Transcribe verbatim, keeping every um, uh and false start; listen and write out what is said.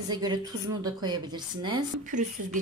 Size göre tuzunu da koyabilirsiniz. Pürüzsüz bir